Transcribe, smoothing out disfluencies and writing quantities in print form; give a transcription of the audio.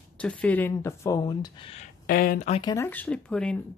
to fit in the phone, and I can actually put in